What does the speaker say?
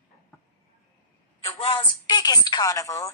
The world's biggest carnival.